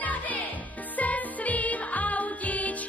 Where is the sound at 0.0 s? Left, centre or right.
Left.